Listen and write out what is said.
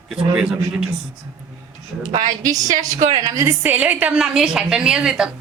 কিছু পেয়ে যাবেন ডিটেলস। ভাই বিশ্বাস করেন, আমি যদি ছেলে হইতাম না, আমি এই শার্টটা নিয়ে যেতাম।